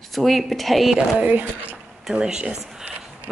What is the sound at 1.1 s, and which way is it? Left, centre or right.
Speech, right.